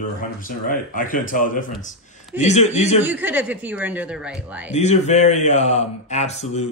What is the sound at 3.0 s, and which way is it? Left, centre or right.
Chopping, centre.